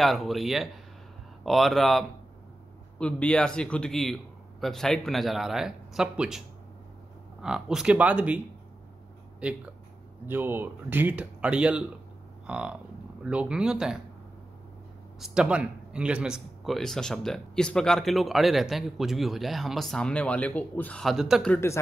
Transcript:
हो रही है और BARC खुद की वेबसाइट पर नज़र आ रहा है सब कुछ। उसके बाद भी एक जो ढीठ अड़ियल लोग नहीं होते हैं, स्टबन इंग्लिश में इसका शब्द है, इस प्रकार के लोग अड़े रहते हैं कि कुछ भी हो जाए हम बस सामने वाले को उस हद तक क्रिटिसाइज।